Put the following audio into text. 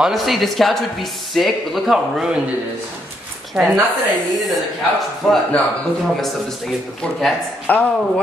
Honestly, this couch would be sick, but look how ruined it is. Okay. And not that I need another couch, but no, but look at how messed up this thing is. The poor cats. Oh,